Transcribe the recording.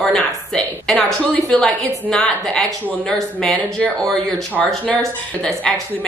Are not safe. And I truly feel like it's not the actual nurse manager or your charge nurse that's actually